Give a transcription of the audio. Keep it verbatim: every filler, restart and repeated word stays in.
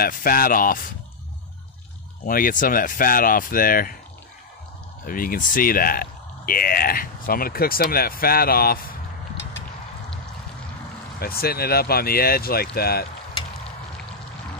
That fat off. I wanna get some of that fat off there. If you can see that. Yeah. So I'm gonna cook some of that fat off by sitting it up on the edge like that.